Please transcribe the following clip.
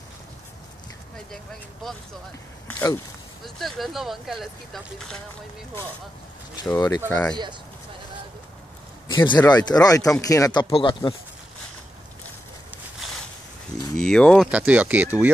Megyek megint boncolni. Oh. Most tökre lovon kellett kitapintanom, hogy mi hol van. Csórikáj. Képzel, rajtam kéne tapogatnod. Jó, tehát ő a két ujja.